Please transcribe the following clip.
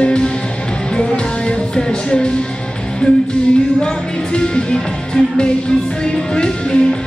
You're my obsession. Who do you want me to be to make you sleep with me?